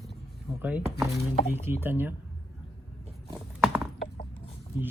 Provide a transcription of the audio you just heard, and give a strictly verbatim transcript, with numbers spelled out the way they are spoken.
Okay, yan yung dikita niya.